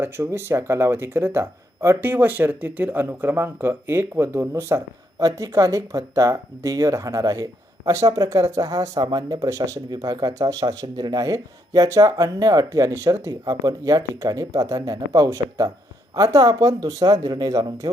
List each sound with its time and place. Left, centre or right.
0.0 s speech: right
5.2 s speech: right
9.9 s speech: right
13.4 s speech: right